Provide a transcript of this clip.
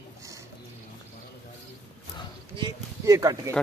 ये कट गई।